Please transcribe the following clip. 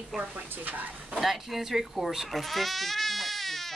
4.25. 19 3/4 or 50.25.